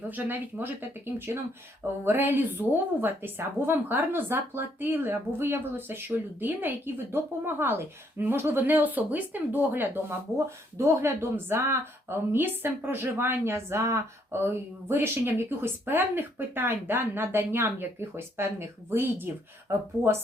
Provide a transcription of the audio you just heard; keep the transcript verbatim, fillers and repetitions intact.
Ви вже навіть можете таким чином е, реалізовуватися, або вам гарно заплатили, або виявилося, що людина, якій ви допомагали, можливо, не особистим доглядом, або доглядом за е, місцем проживання, за е, вирішенням якихось певних питань, да, наданням якихось певних видів е, послуг.